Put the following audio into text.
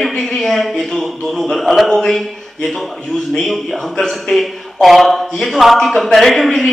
Degree है, ये तो दोनों अलग हो गई, ये तो यूज नहीं हम कर सकते। और ये तो आपकी कंपैरेटिव डिग्री।